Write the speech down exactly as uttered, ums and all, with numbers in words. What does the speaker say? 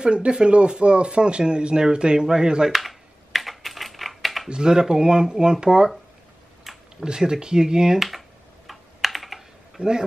Different, different little uh, functions and everything. Right here is like it's lit up on one one part. Just hit the key again. And they have